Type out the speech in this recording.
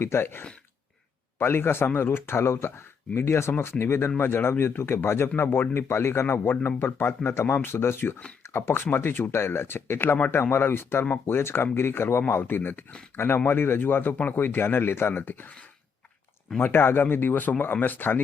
પિતાએ પાલિકા સામે રોષ ઠાલવતા મીડિયા સમક્ષ નિવેદનમાં જણાવ્યું હતું કે ભાજપના બોર્ડની પાલિકાના વોર્ડ નંબર 5ના તમામ સદસ્યો અપક્ષમાંથી ચૂંટાયેલા છે, એટલા માટે અમારા વિસ્તારમાં કોઈ જ કામગીરી કરવામાં આવતી નથી અને અમારી રજૂઆતો પણ કોઈ ધ્યાને લેતા નથી. માટે આગામી દિવસોમાં અમે સ્થાનિક